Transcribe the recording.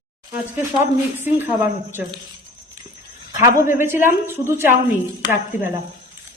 আজকে সব মিক্সিং খাবার হচ্ছে। খাবো ভেবেছিলাম শুধু চাউমিন রাত্রিবেলা।